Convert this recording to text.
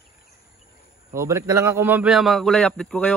So balik na lang ako mamaya mga kagulay, update ko kayo.